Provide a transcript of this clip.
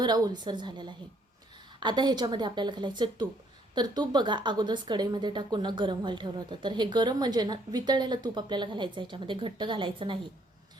जरा ओलसर झालेलं आहे. आता ह्याच्यामध्ये आपल्याला घालायचं तूप. तर तूप बघा अगोदरच कढईमध्ये टाकून ना गरम व्हायला ठेवलं होतं. तर हे गरम म्हणजे ना वितळलेलं तूप आपल्याला घालायचं, ह्याच्यामध्ये घट्ट घालायचं नाही.